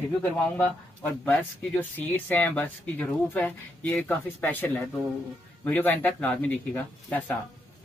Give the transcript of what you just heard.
Review करवाऊंगा। और बस की जो सीट्स हैं, बस की जो रूफ है, ये काफ़ी स्पेशल है, तो वीडियो का अंत तक लाजमी देखिएगा। Let's start.